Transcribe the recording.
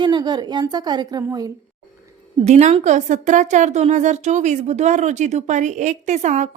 नगर यांचा कार्यक्रम होईल. दिनांक 17/4/2024 बुधवार रोजी दुपारी 1 ते 6.